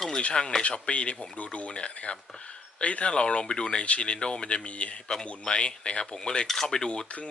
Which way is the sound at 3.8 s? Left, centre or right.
Left.